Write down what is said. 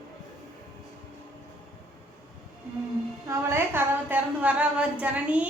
அவளே கதவை திறந்து வரா. ஜனனி.